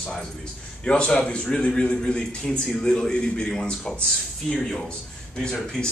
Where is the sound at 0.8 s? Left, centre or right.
Centre.